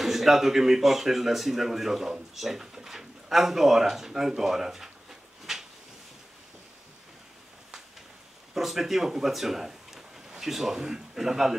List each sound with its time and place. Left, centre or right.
0.0 s speech: centre
5.5 s a sound: centre
8.5 s speech: centre